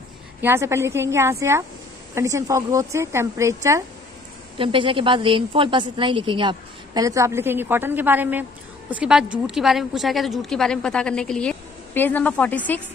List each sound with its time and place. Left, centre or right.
0.4 s a woman's voice: centre